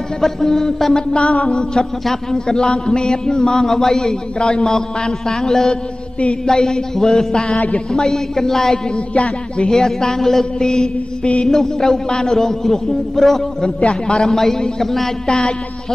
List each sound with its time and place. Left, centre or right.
0.2 s a sound: centre
1.1 s music: left
2.0 s a man's voice: centre
7.5 s music: left
7.9 s a man's voice: centre
8.9 s music: left
9.7 s a man's voice: centre
13.7 s a man's voice: left
15.2 s a man's voice: centre